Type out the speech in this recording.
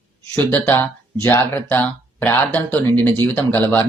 శుద్ధత, జాగ్రత్త, ప్రార్థనతో నిండిన జీవితం గలవారిని.